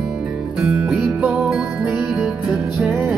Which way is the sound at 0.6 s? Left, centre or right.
Centre.